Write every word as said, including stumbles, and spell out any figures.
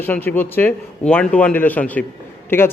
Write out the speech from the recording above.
Relationship হচ্ছে one two one relationship, ঠিক আছে?